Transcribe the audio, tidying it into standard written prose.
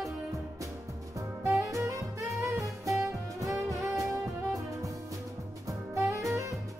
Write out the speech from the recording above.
(no speech)